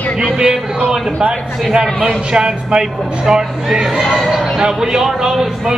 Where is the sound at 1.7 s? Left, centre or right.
Centre.